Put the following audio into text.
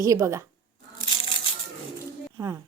हे बघा. हां.